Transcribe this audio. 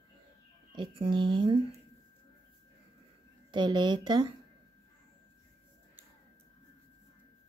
2، 3.